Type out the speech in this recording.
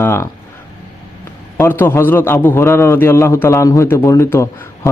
অর্থ হজরত আবু হুরায়রা রাদিয়াল্লাহু তাআলা আনহু হইতে বর্ণিত।